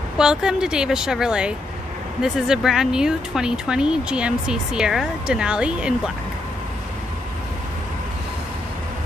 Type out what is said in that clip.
Welcome to Davis Chevrolet. This is a brand new 2020 GMC Sierra Denali in black.